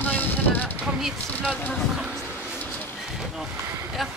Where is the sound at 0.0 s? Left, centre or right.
Left.